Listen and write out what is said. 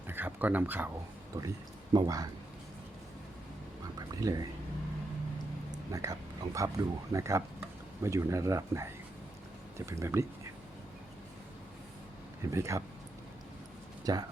นะครับ ก็นำเขาตัวนี้มาวาง แบบนี้เลย นะครับ ลองพับดูนะครับว่าอยู่ในระดับไหน จะเป็นแบบนี้ เห็นไหมครับ จะ